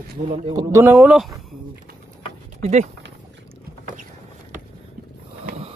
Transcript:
Putdo ng ulo. Hindi.